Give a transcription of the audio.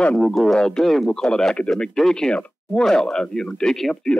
We'll go all day and we'll call it academic day camp. Well, day camp, gee,